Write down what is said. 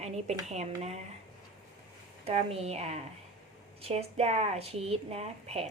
อันนี้เป็นแฮมนะ ก็มี เชดดาร์ชีสนะแผ่น